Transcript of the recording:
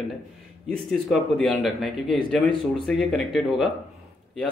इस चीज़ को आपको ध्यान रखना है, क्योंकि HDMI source से ये कनेक्टेड होगा या।